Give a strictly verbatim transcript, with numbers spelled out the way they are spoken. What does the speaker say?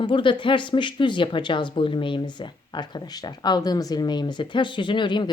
Burada tersmiş, düz yapacağız bu ilmeğimizi arkadaşlar. Aldığımız ilmeğimizi ters yüzünü öreyim.